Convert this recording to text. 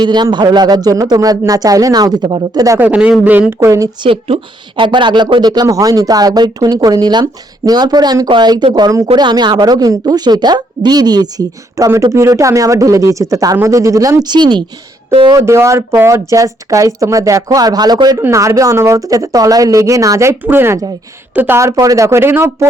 দিলাম ভালো লাগার জন্য, তোমরা না চাইলে নাও দিতে পারো। তো দেখো এখানে আমি ব্লেন্ড করে নিচ্ছি একটু, একবার আগলা করে দেখলাম হয়নি, তো আরেকবার একটুখানি করে নিলাম। নেওয়ার পরে আমি কড়াইতে গরম করে আমি আবারও কিন্তু সেটা দিয়ে দিয়েছি, টমেটো পিউরিটা আমি আবার ঢেলে দিয়েছি। তো তার মধ্যে দিয়ে দিলাম চিনি। তো দেওয়ার পর জাস্ট গাইস তোমরা দেখো, আর ভালো করে একটু নাড়বে অনবরত যাতে তলায় লেগে না যায়, পুড়ে না যায়। তো তারপরে দেখো এটা কিন্তু।